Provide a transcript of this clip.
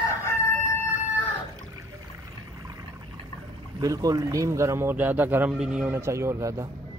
बिल्कुल नीम गर्म हो, ज़्यादा गर्म भी नहीं होना चाहिए और ज़्यादा।